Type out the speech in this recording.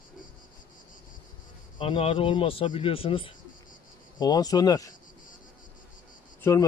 Ana arı olmazsa biliyorsunuz kovan söner. Sönme.